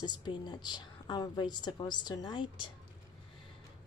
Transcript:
Spinach, our vegetables tonight.